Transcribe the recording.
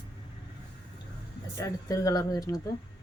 അടുത്തൊരു കളർ വരുന്നത്.